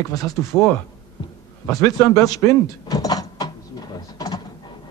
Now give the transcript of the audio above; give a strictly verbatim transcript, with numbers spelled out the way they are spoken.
Was hast du vor? Was willst du an Börs Spind? Ich such was.